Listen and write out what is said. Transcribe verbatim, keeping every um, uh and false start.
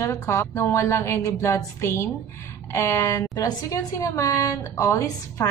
Cup nang walang any blood stain. And, pero as you can see naman, all is fine.